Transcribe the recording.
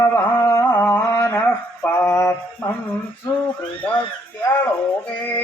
പാപ്മം സുഹൃതസ്യ ലോകേ.